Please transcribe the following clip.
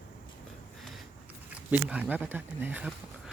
บินผ่านวัดพระธาตุได้เลยครับ